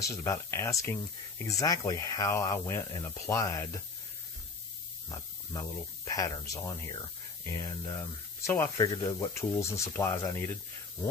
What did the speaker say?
About asking exactly how I went and applied my little patterns on here. And so I figured out what tools and supplies I needed.